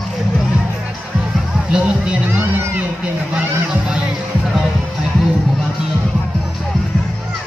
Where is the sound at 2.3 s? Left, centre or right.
Right.